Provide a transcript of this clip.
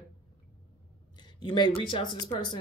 You may reach out to this person.